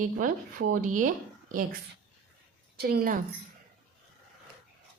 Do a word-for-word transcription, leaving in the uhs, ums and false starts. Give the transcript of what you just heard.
Equal four a x, சரிங்களா?